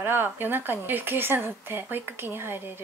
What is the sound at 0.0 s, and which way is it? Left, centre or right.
Speech, right.